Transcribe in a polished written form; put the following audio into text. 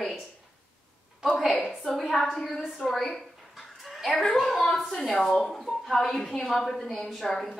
Okay, so we have to hear this story. Everyone wants to know how you came up with the name Shark and